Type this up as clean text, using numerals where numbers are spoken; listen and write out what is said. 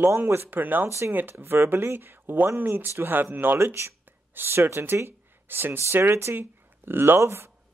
Along with pronouncing it verbally, one needs to have knowledge, certainty, sincerity, love,